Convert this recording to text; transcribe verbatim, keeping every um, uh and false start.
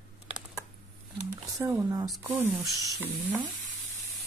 Так, це у нас конюшина.